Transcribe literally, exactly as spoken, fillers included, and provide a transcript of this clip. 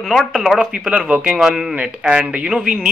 Not a lot of people are working on it, and you know we need.